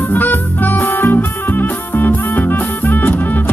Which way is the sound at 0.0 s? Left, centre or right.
Left.